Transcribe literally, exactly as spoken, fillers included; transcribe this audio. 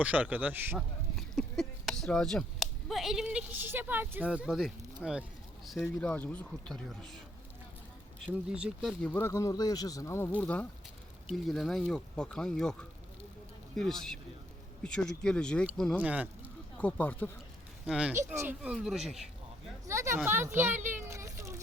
Boş arkadaş. İsracım. Bu elimdeki şişe parçası. Evet buddy. Evet. Sevgili ağacımızı kurtarıyoruz. Şimdi diyecekler ki bırakın orada yaşasın ama burada ilgilenen yok, bakan yok. Birisi, bir çocuk gelecek bunu Evet. kopartıp Aynen. Gidecek. öldürecek. Zaten bazı yerlerine.